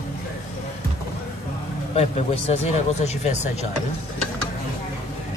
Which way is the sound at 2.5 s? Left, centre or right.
Left.